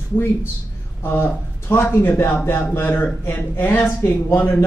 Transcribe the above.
Tweets talking about that letter and asking one another.